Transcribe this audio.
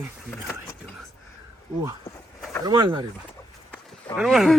Лягайте у нас. О, нормальна риба. Нормально.